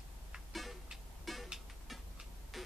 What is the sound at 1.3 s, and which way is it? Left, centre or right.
Music, centre.